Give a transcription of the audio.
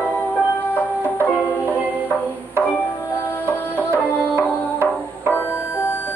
(no speech)